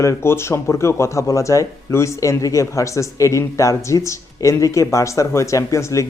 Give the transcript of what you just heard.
দলের কোচ সম্পর্কেও কথা বলা যায়, Luis Enrique versus Edin Terzic. Enrique বার্সার হয়ে চ্যাম্পিয়ন্স লিগ